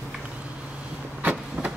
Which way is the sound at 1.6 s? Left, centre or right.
Right.